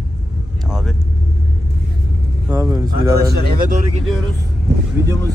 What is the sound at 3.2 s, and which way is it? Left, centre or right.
Speech, right.